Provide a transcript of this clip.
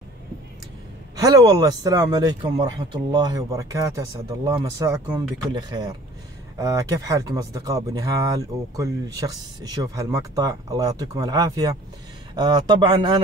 هلا والله، السلام عليكم ورحمة الله وبركاته، أسعد الله مساءكم بكل خير. كيف حالكم أصدقاء أبو نهال وكل شخص يشوف هالمقطع، الله يعطيكم العافية. طبعا أنا.